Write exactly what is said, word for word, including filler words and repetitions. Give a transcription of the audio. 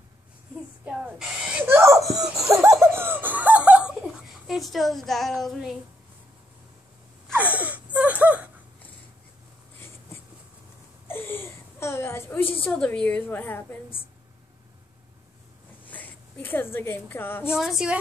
He's gone. It still startles me. Oh gosh, we should show the viewers what happens. Because the game costs. You want to see what